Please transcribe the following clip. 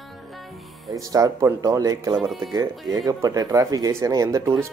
Ride start பண்ணிட்டோம் லேக் கிளம்புறதுக்கு. ஏகப்பட்ட டிராஃபிக் ஐஸ். ஏன்னா எந்த டூரிஸ்ட்